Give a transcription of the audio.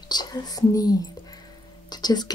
Just need to just.